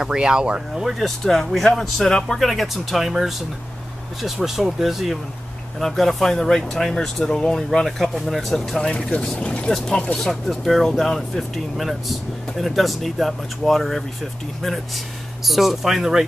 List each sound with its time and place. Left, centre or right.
0.0 s speech: centre
0.8 s speech: centre
15.4 s speech: centre